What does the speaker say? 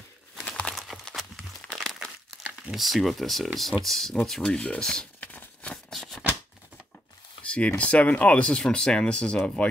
We'll see what this is. Let's read this. C87. Oh, this is from Sam. This is a